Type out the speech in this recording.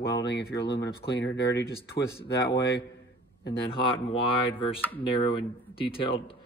Welding, if your aluminum's clean or dirty, just twist it that way. And then hot and wide versus narrow and detailed.